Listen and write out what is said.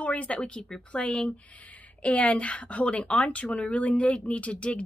Stories that we keep replaying and holding on to when we really need to dig